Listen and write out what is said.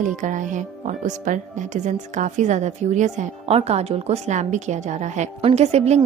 लेकर आए हैं और उस पर नेटिजन्स काफी ज्यादा फ्यूरियस हैं और काजोल को स्लैम भी किया जा रहा है। उनके सिबलिंग।